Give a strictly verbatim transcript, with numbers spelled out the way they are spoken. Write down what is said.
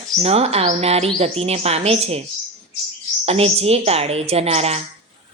ન આવનારી ગતિને પામે છે અને જે કાળે જનારા.